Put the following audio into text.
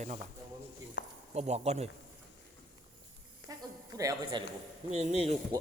เนาะบ่ บ่บอกก่อนเลย ผู้ใดเอาไปใส่หรือบุมีอยู่ขว